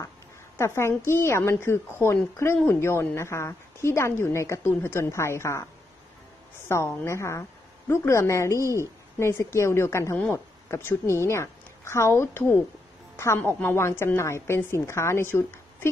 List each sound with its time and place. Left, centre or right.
0.6 s a woman's voice: left
2.5 s speech: left
2.8 s a woman's voice: left
6.7 s a woman's voice: left